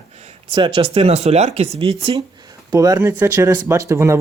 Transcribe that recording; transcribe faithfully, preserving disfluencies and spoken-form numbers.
Це частина солярки звідси повернеться через, бачите, вона.